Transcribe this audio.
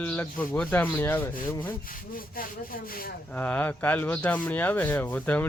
લગભગ વધામણી આવે છે એવું હે ને? હા, કાલ વધામણી આવે છે. વધામણી.